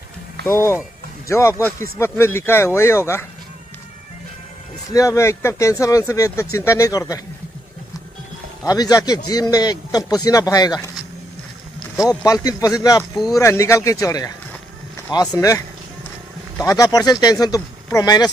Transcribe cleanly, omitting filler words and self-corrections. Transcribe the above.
तो जो आपका किस्मत में लिखा है वही होगा, इसलिए मैं एकदम टेंशन होने से भी इतना चिंता नहीं करता। अभी जाके जिम में एकदम पसीना बहाएगा, दो बाल्टी पसीना पूरा निकाल के छोड़ेगा आज में। तो आधा परसेंट टेंशन तो पूरा माइनस।